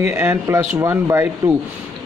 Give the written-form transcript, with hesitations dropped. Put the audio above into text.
n plus 1 by 2।